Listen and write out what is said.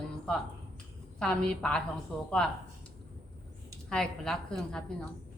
ก็ ถ้ามีป๋าสองตัวก็ ให้คนละครึ่งครับพี่น้อง